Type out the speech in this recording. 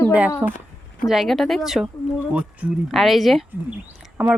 দেখো জায়গাটা দেখছো, আর এই যে আমার।